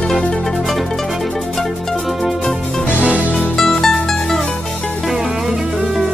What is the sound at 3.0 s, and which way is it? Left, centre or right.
Music, right.